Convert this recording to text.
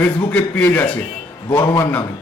ফেসবুকে পেজ আছে বড়মার নামে।